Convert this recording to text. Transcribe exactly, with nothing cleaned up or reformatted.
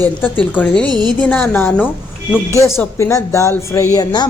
ಅಂತ ತಿಳ್ಕೊಂಡಿದ್ದೀನಿ. ಈ ದಿನ ನಾನು ನುಗ್ಗೆ ಸೊಪ್ಪಿನ ದಾಲ್ ಫ್ರೈಯನ್ನು.